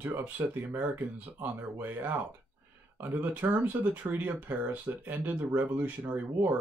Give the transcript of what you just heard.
To upset the Americans on their way out. Under the terms of the Treaty of Paris that ended the Revolutionary War,